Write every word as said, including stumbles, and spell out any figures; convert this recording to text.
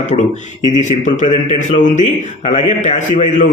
అప్పుడు ఇది simple present టెన్స్లో ఉంది, అలాగే ప్యాసివ్ వాయిస్లో.